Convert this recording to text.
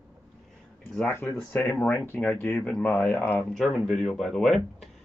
Exactly the same ranking I gave in my German video, by the way.